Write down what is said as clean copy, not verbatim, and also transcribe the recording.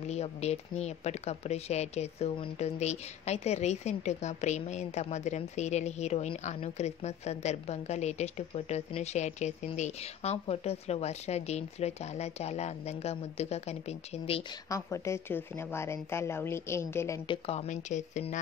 అప్డేట్స్ని ఎప్పటికప్పుడు షేర్ చేస్తూ ఉంటుంది. అయితే రీసెంట్గా ప్రేమ ఎంత మధురం సీరియల్ హీరోయిన్ అను క్రిస్మస్ సందర్భంగా లేటెస్ట్ ఫొటోస్ను షేర్ చేసింది. ఆ ఫొటోస్లో వర్ష జీన్స్లో చాలా చాలా అందంగా ముద్దుగా కనిపించింది. ఆ ఫొటోస్ చూసిన వారంతా లవ్లీ ఏంజల్ అంటూ కామెంట్ చేస్తున్నారు.